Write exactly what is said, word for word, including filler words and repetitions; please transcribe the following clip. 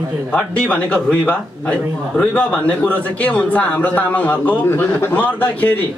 हड्डी भनेको रुइबा है। रुइबा भन्ने कुरो चाहिँ के हुन्छ हाम्रो तामाङहरूको मर्दाखेरि।